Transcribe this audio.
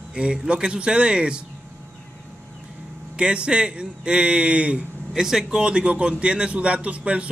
Lo que sucede es que ese código contiene sus datos personales.